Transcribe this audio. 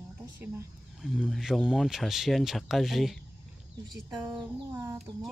Rong món trà xiên trà cái gì? Chỉ tao mua tụi.